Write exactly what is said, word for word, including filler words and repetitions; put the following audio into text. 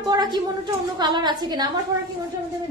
পরা কিমোনোটা অন্য কালার আছে কিনা? আমার পরা কিমোনোটার মধ্যে আমি।